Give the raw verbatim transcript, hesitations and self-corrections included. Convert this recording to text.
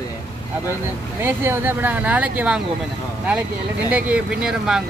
அப்போ இந்த மேசையை வந்து அப்போ நாங்கள் நாளைக்கு வாங்குவோம். என்ன நாளைக்கு இல்லை, இன்றைக்கு பின்னேரம் வாங்குவோம்.